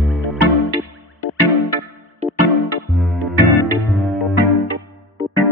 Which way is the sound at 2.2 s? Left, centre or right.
Right.